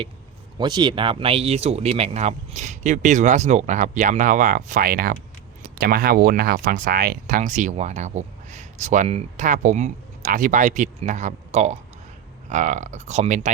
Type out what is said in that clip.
หัวฉีดนะครับใน Isuzu D-Max นะครับ ที่ปี0506นะครับ ย้ำนะครับว่าไฟนะครับ จะมา 5 โวลต์นะครับ ฝั่งซ้ายทั้ง 4 หัวนะครับผม ส่วนถ้าผมอธิบายผิดนะครับ ก็ คอมเมนต์ใต้